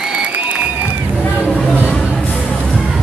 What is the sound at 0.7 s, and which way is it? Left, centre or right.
Run, right.